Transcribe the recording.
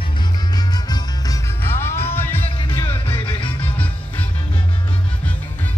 Oh, you're looking good, baby.